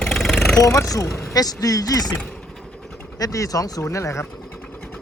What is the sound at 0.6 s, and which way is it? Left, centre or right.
Speech, left.